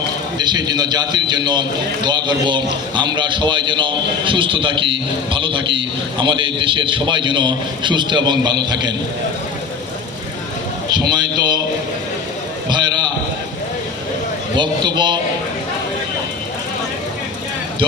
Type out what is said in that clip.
দেশের জন্য, জাতির জন্য দোয়া করব। আমরা সবাই যেন সুস্থ থাকি, ভালো থাকি, আমাদের দেশের সবাই যেন সুস্থ এবং ভালো থাকেন। সময় তো ভাইরা বক্তব্য।